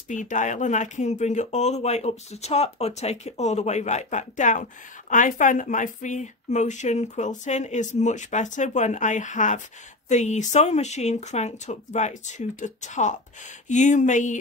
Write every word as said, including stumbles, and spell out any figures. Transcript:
Speed dial, and I can bring it all the way up to the top or take it all the way right back down. I find that my free motion quilting is much better when I have the sewing machine cranked up right to the top. You may